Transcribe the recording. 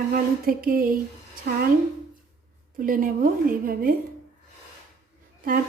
রাঙালু থেকে এই ছাল তুলে নেব এইভাবে। তার।